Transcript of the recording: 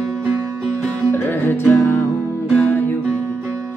रह जाऊंगा यूं ही।